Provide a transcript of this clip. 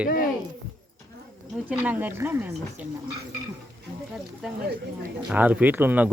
నువ్వు చిన్నంగా అరిచినా మేము చిన్నంగా, పెద్దగా అరిచినా. 6 ఫీట్లు ఉన్న.